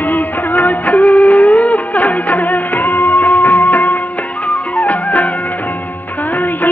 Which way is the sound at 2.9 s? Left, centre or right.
Left.